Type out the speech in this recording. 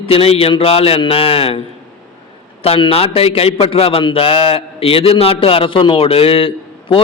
திணை என்றால் என்ன? தன் நாட்டை கைப்பற்ற வந்த எதிர்நாட்டு அரசனோடு போர்.